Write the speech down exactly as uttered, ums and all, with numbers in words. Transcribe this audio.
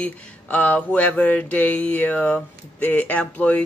Uh, whoever they, uh, they employ.